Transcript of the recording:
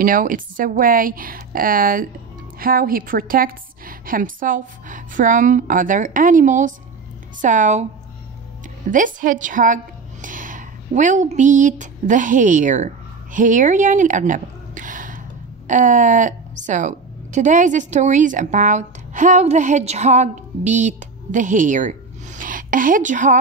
It's the way how he protects himself from other animals. So this hedgehog will beat the hare. Hare يعني الأرنب. So today's story is about how the hedgehog beat the hare. A hedgehog.